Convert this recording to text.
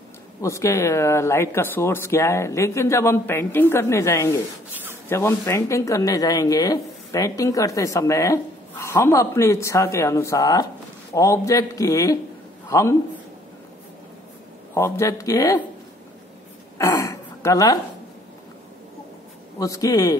उसके लाइट का सोर्स क्या है। लेकिन जब हम पेंटिंग करने जाएंगे, पेंटिंग करते समय हम अपनी इच्छा के अनुसार ऑब्जेक्ट के कलर, उसकी।